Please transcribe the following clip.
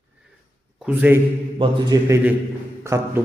Kuzey batı cepheli kat.